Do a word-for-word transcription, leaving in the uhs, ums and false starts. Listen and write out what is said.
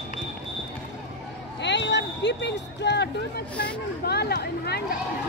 Hey, you are keeping uh, too much time in ball in hand.